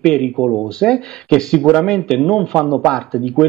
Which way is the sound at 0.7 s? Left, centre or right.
Centre.